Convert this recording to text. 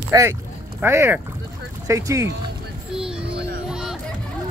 Hey, right here. Say cheese. Cheese.